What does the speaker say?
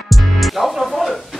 Lauf nach vorne!